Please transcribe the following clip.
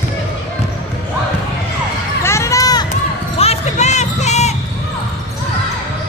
Set it up. Watch the basket.